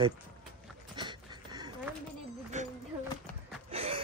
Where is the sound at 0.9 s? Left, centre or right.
Centre.